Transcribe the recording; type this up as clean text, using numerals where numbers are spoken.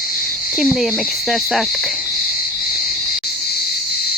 Kim ne yemek isterse artık.